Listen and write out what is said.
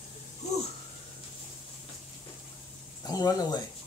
Whew. Don't run away.